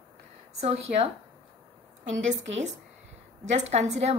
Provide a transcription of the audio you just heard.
So here in this case, just consider